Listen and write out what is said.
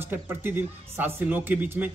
है प्रतिदिन 7 से 9 के बीच में।